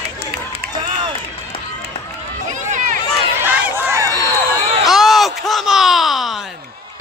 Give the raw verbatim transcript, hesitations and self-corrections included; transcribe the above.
Oh, come on!